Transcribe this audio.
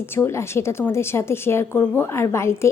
ঝোল, আর সেটা তোমাদের সাথে শেয়ার করব। আর বাড়িতে।